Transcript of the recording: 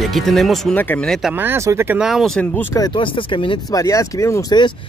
Y aquí tenemos una camioneta más. Ahorita que andábamos en busca de todas estas camionetas variadas que vieron ustedes.